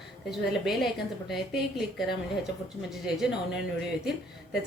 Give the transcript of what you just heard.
त्याच्याबद्दल bell आयकनचं button आहे, तेही क्लिक करा, म्हणजे ह्याच्या पुढचे म्हणजे जे जे नवनवीन व्हिडिओ येतील त्याचं.